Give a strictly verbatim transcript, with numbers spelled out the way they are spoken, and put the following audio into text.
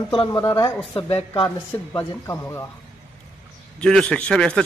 संतुलन बना रहे, उससे बैग का निश्चित वजन कम होगा। जो जो शिक्षा व्यवस्था।